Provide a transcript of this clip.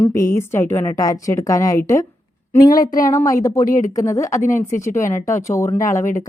Paste ആയിട്ട് വേണം കേട്ടോ അരച്ചെടുക്കാനായിട്ട്. നിങ്ങൾ എത്രയാണോ മൈദപ്പൊടി എടുക്കുന്നത് അതിനനുസരിച്ചിട്ട് വേണം കേട്ടോ ചോറിന്റെ അളവെടുക്കാൻ.